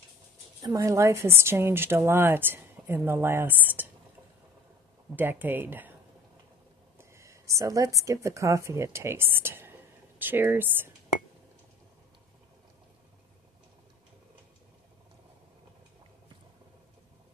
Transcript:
My life has changed a lot in the last decade. So let's give the coffee a taste. Cheers.